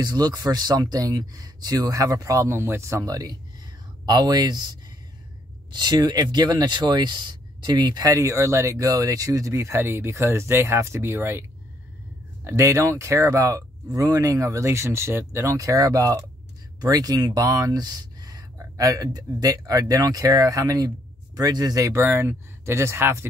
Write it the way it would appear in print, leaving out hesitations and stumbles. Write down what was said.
Look for something to have a problem with somebody. Always to, if given the choice to be petty or let it go, they choose to be petty because they have to be right. They don't care about ruining a relationship. They don't care about breaking bonds. They don't care how many bridges they burn. They just have to.